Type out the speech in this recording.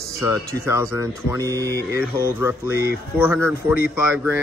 It's 2020. It holds roughly 445 grams.